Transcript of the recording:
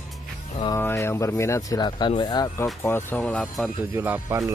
Yang berminat silakan WA ke 0878.